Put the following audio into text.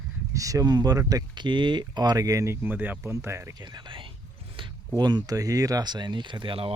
100% ऑर्गॅनिकमध्ये आपण तयार केलेला आहे. कोणतंही रासायनिक खत याला.